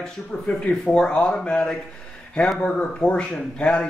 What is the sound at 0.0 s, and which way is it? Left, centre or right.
Speech, centre.